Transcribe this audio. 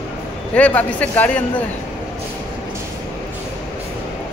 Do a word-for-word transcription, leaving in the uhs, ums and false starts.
ए अभिषेक गाड़ी अंदर है।